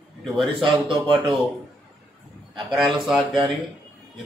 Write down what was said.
ఇటు వరి సాగుతో పాటు అపరాల సాగు కానీ.